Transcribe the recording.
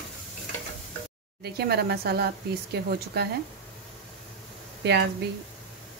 देखिए मेरा मसाला पीस के हो चुका है, प्याज भी।